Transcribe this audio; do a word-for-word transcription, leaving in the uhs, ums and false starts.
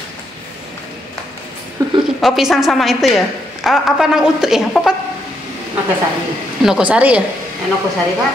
Oh, pisang sama itu ya? Apa nang utri? Eh, apa Pat? Nogosari. Nogosari ya? Nogosari, Pak.